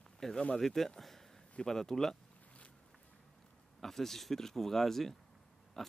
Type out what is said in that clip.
Εδώ, άμα δείτε την πατατούλα, αυτές τις φύτρες που βγάζει,